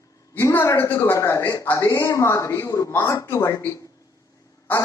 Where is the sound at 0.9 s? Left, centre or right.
Left.